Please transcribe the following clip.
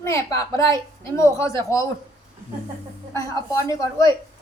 แน่ปากบ่ได้ ในโม่เข้าใส่คออุ่น อ่ะ เอาปอนนี่ก่อนเว้ย